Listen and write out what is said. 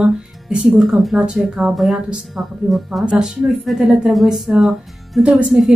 Desigur că îmi place ca băiatul să facă primul pas, dar și noi fetele nu trebuie să ne fie.